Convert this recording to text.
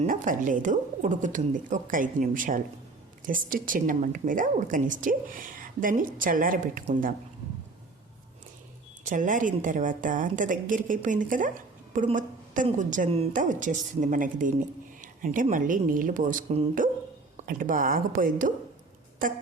పర్లేదు, ఉడుకుతుంది. ఒక 5 నిమిషాలు జస్ట్ చిన్న మంట మీద ఉడకనిచ్చి దాన్ని చల్లారబెట్టుకుందాం. చల్లారిన తర్వాత అంత దగ్గరికి అయిపోయింది కదా, ఇప్పుడు మొత్తం గుజ్జంతా వచ్చేస్తుంది మనకి దీన్ని. అంటే మళ్ళీ నీళ్ళు పోసుకుంటూ, అంటే బాగా పోయొద్దు,